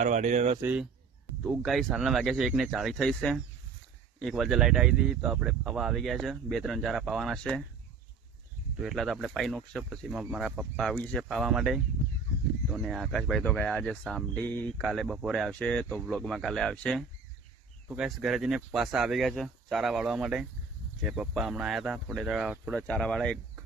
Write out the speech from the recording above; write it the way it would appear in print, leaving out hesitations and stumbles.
વાળી રહ્યો છે. તો ગાઈસ, હાલના વાગ્યા છે 1:40 થઈ છે. 1 વાગે લાઇટ આવી હતી, તો આપણે પાવા આવી ગયા છે. બે ત્રણ ચારા પાવાના છે, તો એટલા તો આપણે પાઈ નાખશે. પછી મારા પપ્પા આવી છે પાવા માટે. તો ને આકાશભાઈ તો ગયા આજે સામડી, કાલે બપોરે આવશે, તો વ્લોગમાં કાલે આવશે. તો ગાઈસ, ઘરે જઈને પાછા આવી ગયા છે ચારા વાળવા માટે. જે પપ્પા હમણાં આવ્યા હતા, થોડા થોડા ચારા વાળા એક.